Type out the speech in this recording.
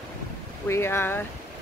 We